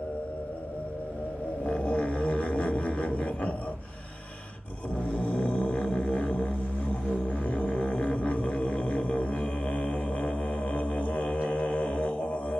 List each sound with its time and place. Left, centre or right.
1.7 s didgeridoo: left
5.1 s music: left
7.1 s a sound: left